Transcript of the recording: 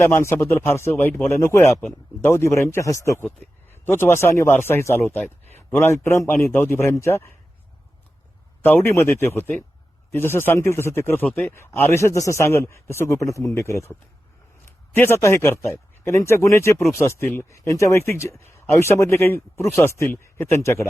त्या माणसाबद्दल फारसं वाईट बोलायला नकोय आपण. दाऊद इब्राहिमचे हस्तक होते. तोच वसा आणि वारसाही चालवत आहेत. डोनाल्ड ट्रम्प आणि दाऊद इब्राहिमच्या तावडीमध्ये ते होते. ते जसं सांगतील तसं ते करत होते. RSS जसं सांगल तसं गोपीनाथ मुंडे करत होते. तेच आता हे करतायत. कारण यांच्या गुन्ह्याचे प्रूफ्स असतील, यांच्या वैयक्तिक आयुष्यामधले काही प्रूफ्स असतील, हे त्यांच्याकडे.